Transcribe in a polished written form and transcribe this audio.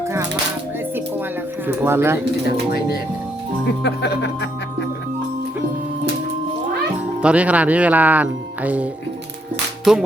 ค่ะมาได้10 กว่าวันแล้วค่ะ 10 กว่าวันแล้ว ไม่แน่ ตอนนี้ขณะนี้เวลาไอ้ ทุ่ม